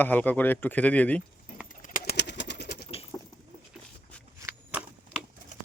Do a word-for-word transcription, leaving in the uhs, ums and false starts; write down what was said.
হালকা করে একটু খেতে দিয়ে দিই।